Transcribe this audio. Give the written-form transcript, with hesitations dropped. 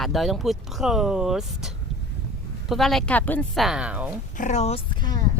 ดอยต้องพูด Prost พูดว่าอะไรคะเพื่อนสาว Prost ค่ะ